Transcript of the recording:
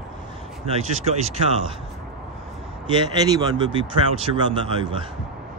No, he's just got his car. Yeah, anyone would be proud to run that over.